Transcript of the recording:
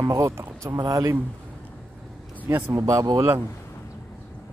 Ako, takot sa malalim. Gusto niya, sa mababaw lang.